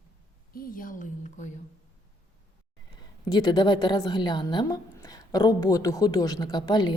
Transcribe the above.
І ялинкою. Діти, давайте розглянемо роботу художника.